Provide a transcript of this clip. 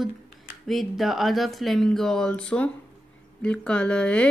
With the other flamingo also, we'll color it.